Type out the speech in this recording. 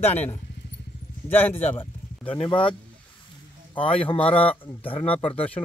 देने न। जय हिंद, जय भारत। धन्यवाद। आज हमारा धरना प्रदर्शन।